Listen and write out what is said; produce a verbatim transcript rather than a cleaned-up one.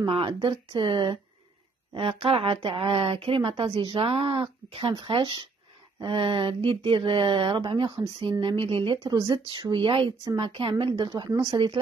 درت قرعه تاع كريمة طازجه crème fraîche اللي دير ربعمية وخمسين مليلتر، وزدت شوية يتسمى كامل درت واحد نص لتر.